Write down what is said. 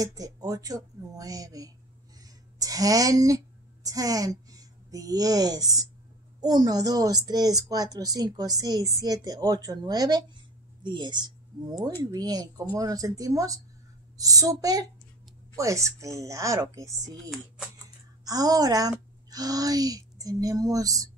7, 8, 9, 10, 10, 10. 1, 2, 3, 4, 5, 6, 7, 8, 9, 10. Muy bien. ¿Cómo nos sentimos? ¿Súper? Pues claro que sí. Ahora, ay, tenemos.